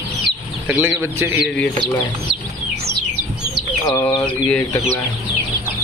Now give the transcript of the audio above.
टकले के बच्चे, ये टकला है और ये एक टकला है।